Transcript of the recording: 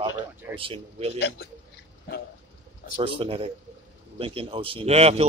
Robert, Ocean, William. First phonetic, Lincoln, Ocean. Yeah, I feel.